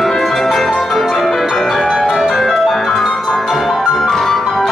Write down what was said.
(no speech)